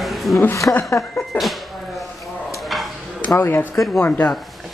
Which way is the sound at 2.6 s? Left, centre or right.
Centre.